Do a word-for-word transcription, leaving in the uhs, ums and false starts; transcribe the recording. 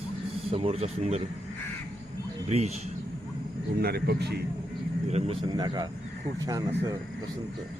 समोरचा सुंदर ब्रिज, उडणारे पक्षी, ही रम्य संध्याकाळ, खूप छान असं वसंत.